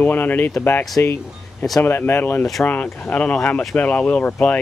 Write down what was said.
One underneath the back seat and some of that metal in the trunk. I don't know how much metal I will replace.